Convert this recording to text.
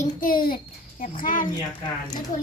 จืดแบบข้าว มีอาการ แล้วถั่ว